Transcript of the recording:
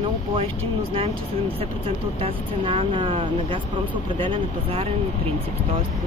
Много по-евтин, но знаем, че 70% от тази цена на Газпром се определя на пазарен принцип, т.е.